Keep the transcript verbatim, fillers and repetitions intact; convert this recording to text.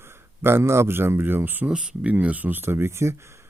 Ben ne yapacağım biliyor musunuz? Bilmiyorsunuz tabii ki.